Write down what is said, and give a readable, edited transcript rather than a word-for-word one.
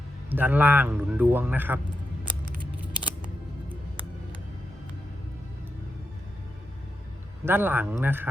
ด้านล่างหนุนดวงนะครับ ด้านหลังนะคร